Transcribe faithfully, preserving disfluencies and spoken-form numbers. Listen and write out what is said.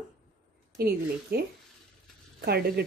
ഇനി ഇതിലേക്ക് കടുക്.